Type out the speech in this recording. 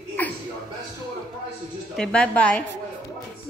Say bye-bye.